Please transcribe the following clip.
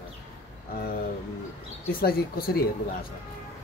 त्यसलाई चाहिँ कसरी हेर्नु भएको छ?